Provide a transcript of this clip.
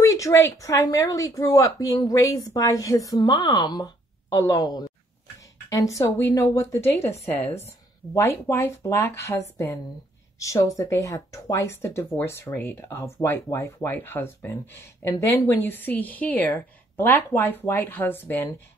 Drake primarily grew up being raised by his mom alone. And so we know what the data says. White wife, black husband shows that they have twice the divorce rate of white wife, white husband. And then when you see here, black wife, white husband